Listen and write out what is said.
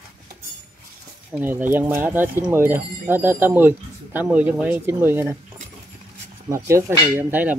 Cái này là Yanmar SS 90 đây, SS 80, 80 chứ không phải 90 nha nè. Mặt trước thì em thấy là.